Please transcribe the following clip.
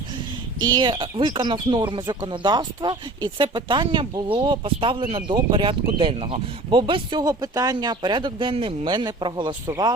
І виконав норми законодавства, і це питання було поставлено до порядку денного. Бо без цього питання порядок денний ми не проголосували.